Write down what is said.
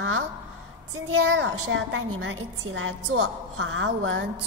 好，今天老师要带你们一起来做华文。